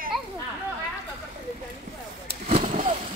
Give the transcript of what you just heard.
No, I have a question.